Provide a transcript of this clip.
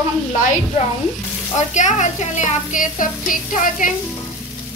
हम light brown. और क्या हाल चाल है आपके? सब ठीक ठाक हैं?